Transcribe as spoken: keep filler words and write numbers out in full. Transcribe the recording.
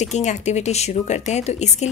Ticking activity शुरू करते हैं। तो इसके लिए।